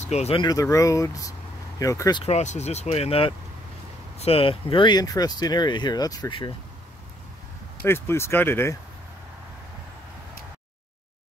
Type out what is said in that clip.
Goes under the roads, you know, crisscrosses this way and that. It's a very interesting area here, that's for sure. Nice blue sky today.